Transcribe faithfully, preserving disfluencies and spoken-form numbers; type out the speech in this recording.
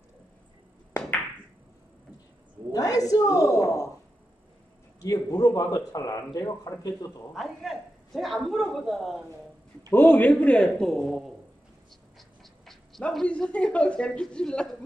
나이스! 이게 물어봐도 잘 안 돼요. 가르쳐줘도. 아니, 그러니까 제가 안 물어보잖아. 어, 왜 그래, 또. 나 우리 선생님하고 재밌으려고.